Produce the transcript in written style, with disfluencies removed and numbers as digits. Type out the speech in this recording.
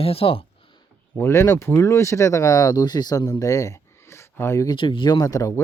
해서 원래는 보일러실에다가 놓을 수 있었는데, 여기 좀 위험하더라고요.